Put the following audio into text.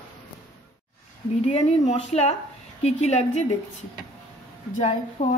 বিরিয়ানির মশলা কি কি লাগছে দেখছি। জায়ফল।